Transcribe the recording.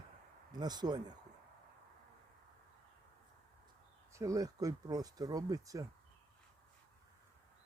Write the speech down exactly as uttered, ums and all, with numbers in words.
На соняху. Це легко і просто робиться.